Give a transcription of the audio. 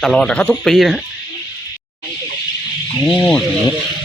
ตลอดนะครับทุกปีนะฮะ โอ้ตรงนี้